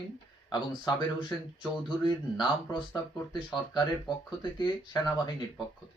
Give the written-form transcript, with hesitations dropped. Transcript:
এবং সাবের হোসেন চৌধুরীর নাম প্রস্তাব করতে সরকারের পক্ষ থেকে, সেনাবাহিনীর পক্ষ থেকে।